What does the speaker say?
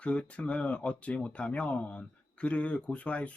그 틈을 얻지 못하면 그를 고소할